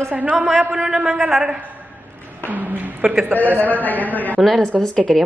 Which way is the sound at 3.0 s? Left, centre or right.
Centre.